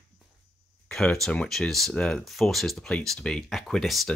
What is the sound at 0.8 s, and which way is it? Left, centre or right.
Speech, centre.